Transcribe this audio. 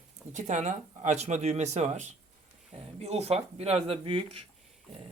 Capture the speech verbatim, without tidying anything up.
İki tane açma düğmesi var. Bir ufak, biraz da büyük.